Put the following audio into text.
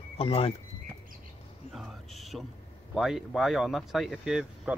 Online. No, it's sun. Why are you on that site if you've got